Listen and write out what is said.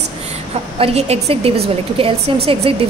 और ये exact divisible है क्योंकि एलसीएम से एग्जैक्ट।